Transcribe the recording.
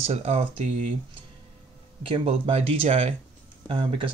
Instead of the gimbal by DJI, because